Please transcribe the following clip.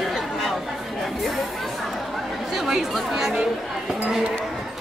His mouth. You see the way he's looking at me?